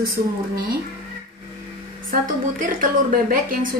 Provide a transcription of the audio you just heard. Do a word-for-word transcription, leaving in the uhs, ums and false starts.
Susu murni, satu butir telur bebek yang sudah